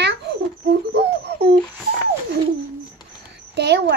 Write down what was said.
They were.